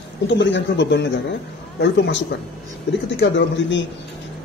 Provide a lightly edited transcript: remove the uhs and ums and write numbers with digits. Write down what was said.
Untuk meringankan beban negara, lalu pemasukan. Jadi ketika dalam hal ini